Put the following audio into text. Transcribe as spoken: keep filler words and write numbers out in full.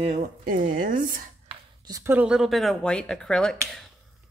Is just put a little bit of white acrylic.